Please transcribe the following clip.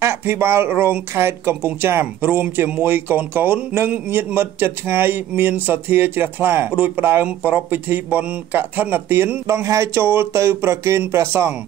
អភិបាលរងខេត្តកំពង់ចាម រួមជាមួយកូនៗនិងញាតិមិត្តជិតឆ្ងាយមានសទ្ធាជ្រះថ្លា ផ្ដួចផ្ដើមប្រារព្ធពិធីបុណ្យកឋិនទានដង្ហែចូលទៅប្រគេនព្រះសង្ឃ។